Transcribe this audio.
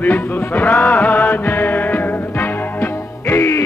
Su sranje. I